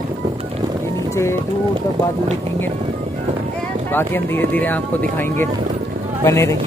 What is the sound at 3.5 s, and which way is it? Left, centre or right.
Speech, centre.